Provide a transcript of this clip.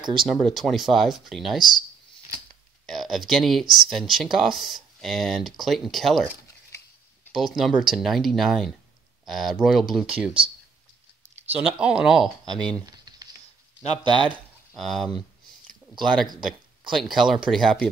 Number to 25, pretty nice. Evgeny Svechnikov and Clayton Keller, both numbered to 99, Royal Blue Cubes. So not, all in all, I mean, not bad. Glad the Clayton Keller, I'm pretty happy.